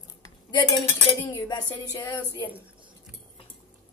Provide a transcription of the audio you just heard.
Dediğim gibi ben sevdiğim şeyler nasıl yerim.